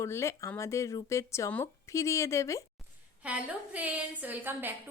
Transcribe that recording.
করলে আমাদের রূপের চমক ফিরিয়ে দেবে। Hello friends, welcome back to